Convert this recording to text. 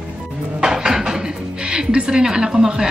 Gusto rin ng anak ko.